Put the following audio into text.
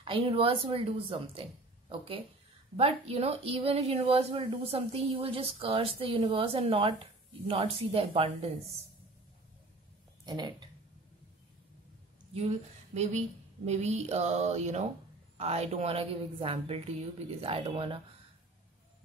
And universe will do something, okay? But you know, even if universe will do something, you will just curse the universe and not see the abundance in it. You maybe you know, I don't want to give example to you because I don't want to.